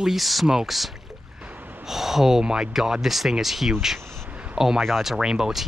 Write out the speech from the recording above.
Holy smokes. Oh my God, this thing is huge. Oh my God, it's a rainbow. It's